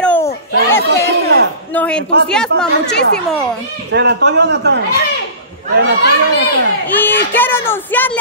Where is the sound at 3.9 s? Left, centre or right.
Right.